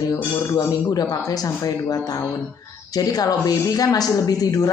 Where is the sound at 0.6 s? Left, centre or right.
Left.